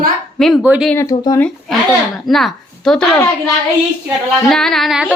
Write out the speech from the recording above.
মিম বই দেই না তো না তো না না না এত।